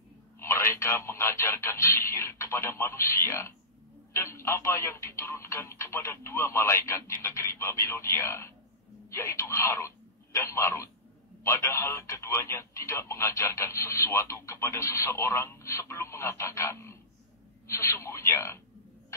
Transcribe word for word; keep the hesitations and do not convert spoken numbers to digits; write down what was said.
Mereka mengajarkan sihir kepada manusia dan apa yang diturunkan kepada dua malaikat di negeri Babilonia, yaitu Harut dan Marut. Padahal keduanya tidak mengajarkan sesuatu kepada seseorang sebelum mengatakan, "Sesungguhnya